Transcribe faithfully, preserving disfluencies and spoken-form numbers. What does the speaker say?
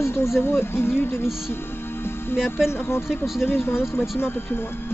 Dont Zéro élu domicile. Mais à peine rentré qu'on se dirige vers un autre bâtiment un peu plus loin.